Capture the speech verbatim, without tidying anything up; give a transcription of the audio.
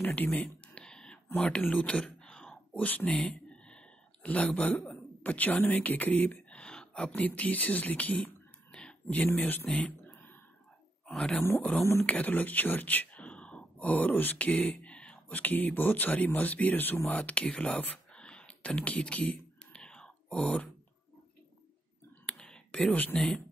में Martin Luther, उसने लगभग पचानवे के करीब अपनी थीसिस लिखी, जिनमें उसने Roman Catholic church और उसके उसकी बहुत सारी मजहबी रसूमात के ख़िलाफ़ तनकीद की। और फिर उसने।